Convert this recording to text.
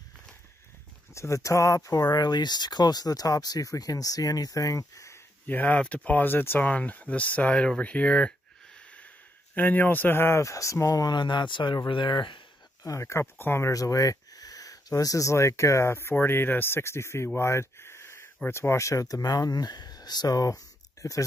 To the top, or at least close to the top, see if we can see anything. You have deposits on this side over here. And you also have a small one on that side over there, a couple kilometers away. So this is like 40 to 60 feet wide where it's washed out the mountain. So if there's